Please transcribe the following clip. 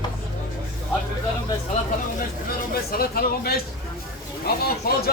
Hadi biber 15, salatalık 15, biber 15, salatalık 15. Kabak, salça.